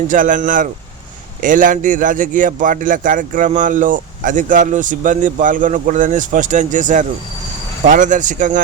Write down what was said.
నిర్వహించాలన్నారు. ఎలాంటి రాజకీయ పార్టీల కార్యక్రమాల్లో అధికారులు, సిబ్బంది పాల్గొనకూడదని స్పష్టం చేశారు. పారదర్శకంగా.